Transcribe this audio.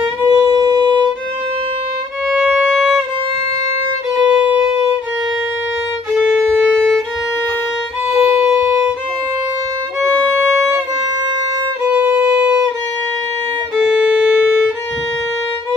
(no speech)